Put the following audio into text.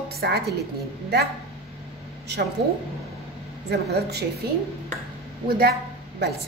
ساعات الاتنين. ده شامبو زي ما حضراتكم شايفين، وده بلسم.